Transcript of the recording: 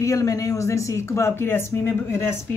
मैंने उस दिन सीख कबाब की रेसिपी।